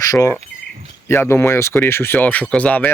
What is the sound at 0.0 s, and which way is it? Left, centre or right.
Speech, left.